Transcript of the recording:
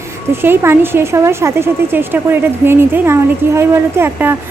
তো সেই পানি শেষ হওয়ার সাথে সাথে চেষ্টা করে এটা ধুয়ে নিতে, নাহলে কী হয় বলো তো, একটা